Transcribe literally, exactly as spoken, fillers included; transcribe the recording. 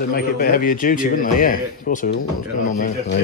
Make it a bit heavier duty, wouldn't they? Yeah. Of course, what's going on there?